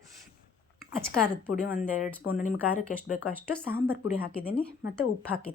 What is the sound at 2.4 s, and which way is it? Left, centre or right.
Speech, left.